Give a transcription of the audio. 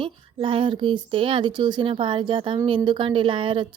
లాయర్కు ఇస్తే అది చూసిన పారిజాతం, ఎందుకండి లాయర్.